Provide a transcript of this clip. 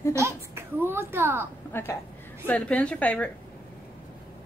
It's cool though. Okay. So the pen's your favorite.